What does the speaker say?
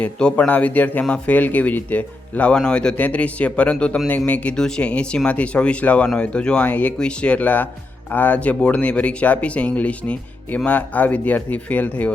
તો પણ આ વિદ્યાર્થી આમાં ફેલ કેવી રીતે? લાવવાના હોય તો 33 છે, પરંતુ તમને મેં કીધું છે 80માંથી 26 લાવવાનો હોય, તો જો અહીંયા 21 છે, એટલે આ જે બોર્ડની પરીક્ષા આપી છે ઇંગ્લિશની, એમાં આ વિદ્યાર્થી ફેલ થયો.